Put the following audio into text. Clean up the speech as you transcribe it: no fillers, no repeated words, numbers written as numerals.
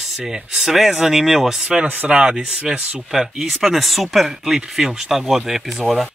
Sve je zanimljivo, sve nas radi, sve super. I ispadne super klip, film, šta god, epizoda.